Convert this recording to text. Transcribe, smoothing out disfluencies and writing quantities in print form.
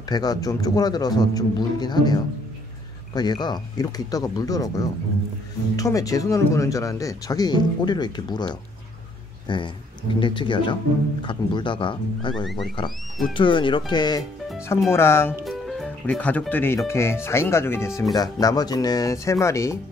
배가 좀 쪼그라들어서 좀 물긴 하네요. 그러니까 얘가 이렇게 있다가 물더라고요. 처음에 제 손을 무는 줄 알았는데 자기 꼬리를 이렇게 물어요. 네, 굉장히 특이하죠? 가끔 물다가, 아이고 아이고 머리카락. 무튼 이렇게 산모랑 우리 가족들이 이렇게 4인 가족이 됐습니다. 나머지는 3마리.